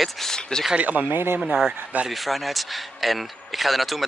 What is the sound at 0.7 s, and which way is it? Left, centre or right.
Speech, right.